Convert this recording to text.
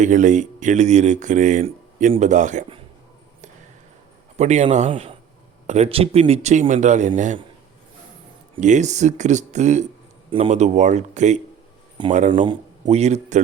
இவைகளை எழுதியிருக்கிறேன் என்பதாக. அப்படியானால் ரட்சிப்பின் நிச்சயம் என்றால் என்ன? இயேசு கிறிஸ்து நமது வாழ்க்கை, மரணம், உயிர்த்தெழுதல்.